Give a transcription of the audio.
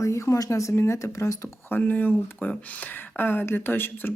Їх можна замінити просто кухонною губкою. Для того, щоб зробити